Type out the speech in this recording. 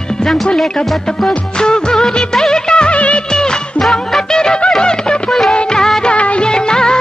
రంకులేక బతకొచ్చు ఊరి బయట అయితే దొంగ తిరుగుడెందుకులే నారాయణ.